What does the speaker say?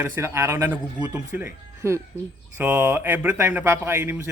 Meron silang araw na nagugutom sila eh. So, every time napapakainin mo sila,